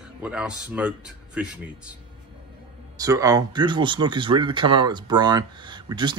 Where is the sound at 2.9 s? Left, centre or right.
Centre.